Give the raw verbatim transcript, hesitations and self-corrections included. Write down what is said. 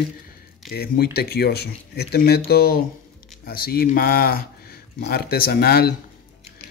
Es muy tequioso. Este método así más, más artesanal.